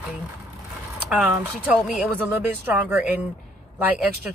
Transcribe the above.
She told me it was a little bit stronger and like extra.